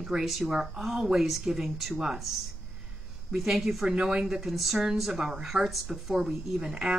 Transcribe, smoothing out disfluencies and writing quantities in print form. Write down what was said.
Grace you are always giving to us. We thank you for knowing the concerns of our hearts before we even ask.